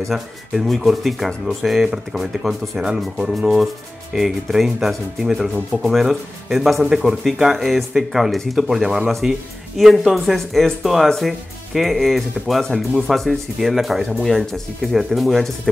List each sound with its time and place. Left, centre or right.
0.7 s speech: centre
2.8 s speech: centre
3.3 s speech: centre
14.8 s speech: centre